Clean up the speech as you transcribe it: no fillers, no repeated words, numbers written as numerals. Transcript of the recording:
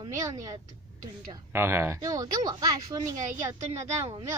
没有那个蹲着。 OK。就我跟我爸说那个要蹲着，但我没有。